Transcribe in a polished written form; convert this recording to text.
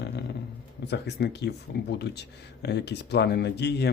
захисників будуть якісь плани на дії.